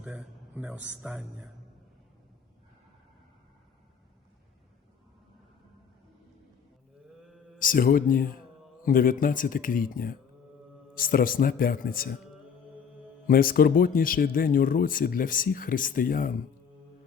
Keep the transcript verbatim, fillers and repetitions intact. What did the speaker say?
Не остання. Сьогодні дев'ятнадцяте квітня, Страсна п'ятниця, найскорботніший день у році для всіх християн.